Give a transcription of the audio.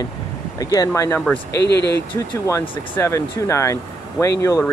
Again, my number is 888-221-6729. Wayne Uhler.